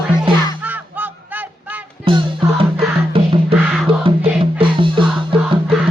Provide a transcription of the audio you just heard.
5 6 7 8 1 2 3 4 5 6 7 8 2 2 3.